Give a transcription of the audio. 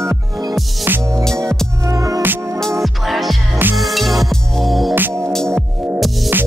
Splashes.